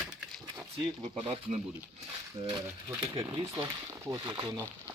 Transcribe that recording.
Ці випадати не будуть. Отаке крісло, от як воно.